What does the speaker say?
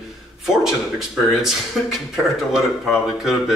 Fortunate experience compared to what it probably could have been.